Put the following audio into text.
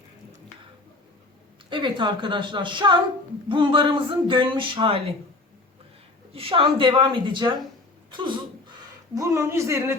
Evet arkadaşlar, şu an bumbarımızın dönmüş hali. Şu an devam edeceğim. Tuz, bunun üzerine.